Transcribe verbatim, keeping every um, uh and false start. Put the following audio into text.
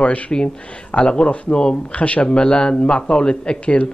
وعشرين على غرف نوم خشب ملان مع طاولة أكل.